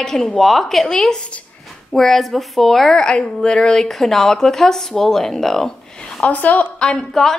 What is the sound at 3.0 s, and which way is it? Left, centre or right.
A woman's voice, left.